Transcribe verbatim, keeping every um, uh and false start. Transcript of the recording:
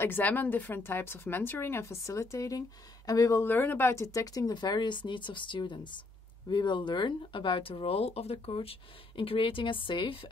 Examine different types of mentoring and facilitating, and we will learn about detecting the various needs of students. We will learn about the role of the coach in creating a safe.